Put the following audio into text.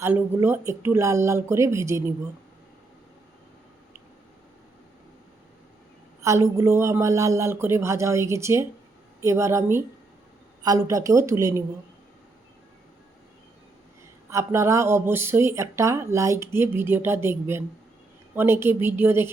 আলুগুলো একটু লাল লাল করে ভেজে নিব। আলুগুলো আমার লাল লাল করে ভাজা হয়ে গেছে। এবার আমি আলুটাকেও তুলে নিব। আপনারা অবশ্যই একটা লাইক দিয়ে ভিডিওটা দেখবেন। অনেকে ভিডিও দেখে।